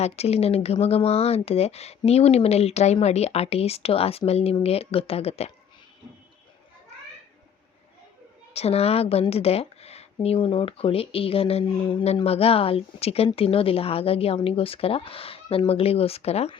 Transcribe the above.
Actually ನನಗೆ ಘಮ ಘಮ ಅಂತಿದೆ. ನೀವು ನಿಮ್ಮ ಮನೇಲಿ ಟ್ರೈ ಮಾಡಿ, ಆ ಟೇಸ್ಟು ಆ ಸ್ಮೆಲ್ ನಿಮಗೆ ಗೊತ್ತಾಗುತ್ತೆ. ಚೆನ್ನಾಗಿ ಬಂದಿದೆ, ನೀವು ನೋಡ್ಕೊಳ್ಳಿ. ಈಗ ನನ್ನ ಮಗ ಚಿಕನ್ ತಿನ್ನೋದಿಲ್ಲ, ಹಾಗಾಗಿ ಅವನಿಗೋಸ್ಕರ, ನನ್ನ ಮಗಳಿಗೋಸ್ಕರ.